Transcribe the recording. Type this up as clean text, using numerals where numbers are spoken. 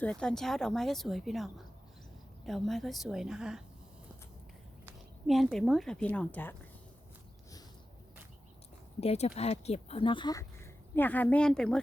สวยตอนเช้าดอกไม้ก็สวยพี่น้อง ดอกไม้ก็สวยนะคะ แม่นไปหมดค่ะพี่น้องจ้ะ เดี๋ยวจะพาเก็บเอานะคะ เนี่ยค่ะแม่นไปหมด